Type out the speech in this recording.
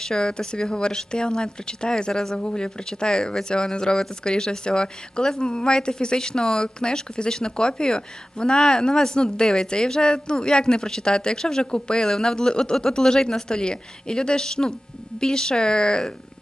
Що ти собі говориш, що я онлайн прочитаю, зараз загуглю, прочитаю, ви цього не зробите, скоріше всього. Коли ви маєте фізичну книжку, фізичну копію, вона на вас, ну, дивиться, і вже, ну, як не прочитати, якщо вже купили, вона от лежить на столі. І люди ж, ну, більше.